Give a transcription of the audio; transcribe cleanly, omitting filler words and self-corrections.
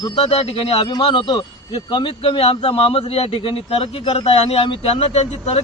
सुद्धा त्या ठिकाणी अभिमान होतो की कमीत कमी आमचा मामश्री या ठिकाणी तरक्की करत आहे आणि आम्ही त्यांना त्यांची तरक्की.